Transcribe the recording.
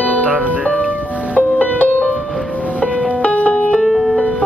Tarde.